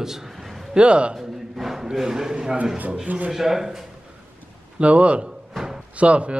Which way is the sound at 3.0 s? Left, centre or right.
Right.